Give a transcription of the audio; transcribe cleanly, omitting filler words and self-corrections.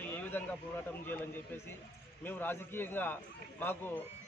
ఏ విధంగా పోరాటం చేయాలని చెప్పేసి మేము రాజకీయంగా మాకు.